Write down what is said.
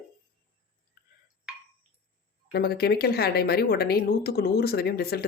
நமக்கு chemical hair dye மாதிரி உடனே 100க்கு 100% ரிசல்ட்.